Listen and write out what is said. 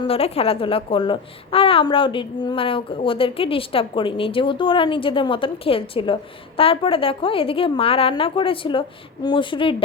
ধরে খেলাধুলা করলো। আর আমরাও মানে ওদেরকে ডিস্টার্ব করিনি, যেহেতু ওরা নিজেদের মতন খেলছিল। তারপরে দেখো এদিকে মা রান্না করেছিল মুসুরির।